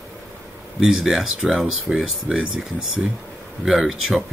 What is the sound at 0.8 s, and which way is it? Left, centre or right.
Speech, centre.